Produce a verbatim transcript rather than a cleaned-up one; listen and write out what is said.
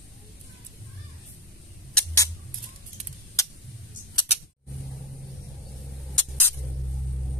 (no speech)